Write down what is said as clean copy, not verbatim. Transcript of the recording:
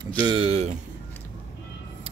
De.